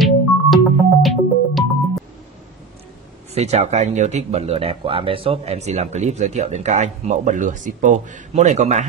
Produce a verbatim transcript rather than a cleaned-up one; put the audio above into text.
Xin chào các anh yêu thích bật lửa đẹp của Ambe Shop, em xin làm clip giới thiệu đến các anh mẫu bật lửa Zippo. Mẫu này có mã.